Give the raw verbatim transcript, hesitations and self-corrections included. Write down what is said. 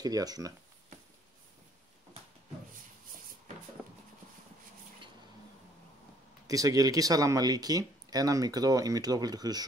Σχεδιάσουν. Της Αγγελικής Σαλαμαλίκη, ένα μικρό η Μητρόπολη του Χρυσού.